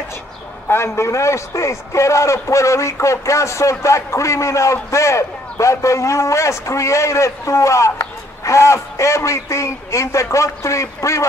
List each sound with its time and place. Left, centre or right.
0.7 s a man's voice: left